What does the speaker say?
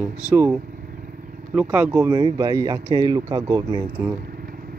So local government bí báyìí, Akínyẹlé local government ni.